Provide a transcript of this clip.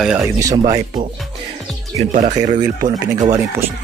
Yung isang bahay po, yun para kay Ruel po na pinagawa rin po.